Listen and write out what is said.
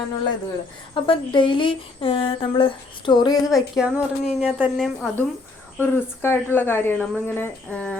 ഇതുകൾ. അപ്പം ഡെയിലി നമ്മൾ സ്റ്റോർ ചെയ്ത് വയ്ക്കുകയെന്ന് പറഞ്ഞു കഴിഞ്ഞാൽ തന്നെ അതും ഒരു റിസ്ക്കായിട്ടുള്ള കാര്യമാണ്. നമ്മളിങ്ങനെ.